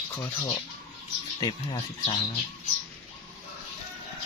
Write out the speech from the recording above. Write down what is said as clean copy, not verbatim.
คอท่อสเต็ป53ครับ